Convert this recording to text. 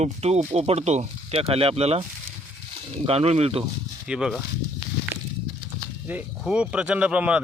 उपटतो त्या खाली आपल्याला गांडूळ मिळतो. हे बघा, ते खूप प्रचंड प्रमाणात.